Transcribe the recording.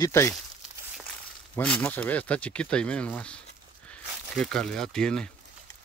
Y bueno, no se ve, está chiquita y miren nomás qué calidad tiene.